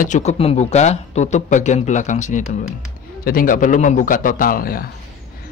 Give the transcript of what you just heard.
Cukup membuka tutup bagian belakang sini teman-teman. Jadi nggak perlu membuka total ya.